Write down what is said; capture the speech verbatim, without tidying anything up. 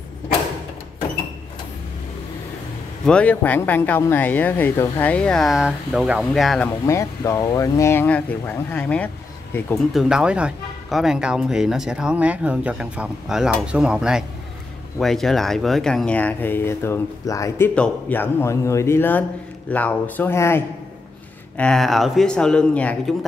Với cái khoảng ban công này thì Tường thấy độ rộng ra là một mét, độ ngang thì khoảng hai mét, thì cũng tương đối thôi. Có ban công thì nó sẽ thoáng mát hơn cho căn phòng ở lầu số một này. Quay trở lại với căn nhà thì Tường lại tiếp tục dẫn mọi người đi lên lầu số hai. À, ở phía sau lưng nhà của chúng ta.